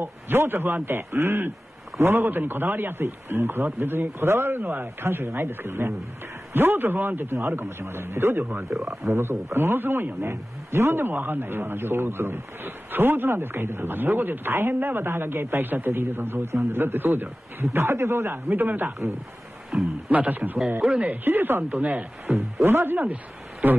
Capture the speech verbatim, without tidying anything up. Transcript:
情緒不安定。うん。物事にこだわりやすい。うん、こだわって、別にこだわるのは短所じゃないですけどね。うん、情緒不安定っていうのはあるかもしれませんね。情緒不安定はものすごくある。ものすごいよね。自分でもわかんないでしょ、あの情緒不安定。相うつなんですか、ヒデさん。そういうこと言うと大変だよ、またハガキがいっぱい来ちゃって、ヒデさん相うつなんです。だってそうじゃん。だってそうじゃん。認めた。うん。うん。まあ確かにそう。これね、ヒデさんとね、うん、同じなんです。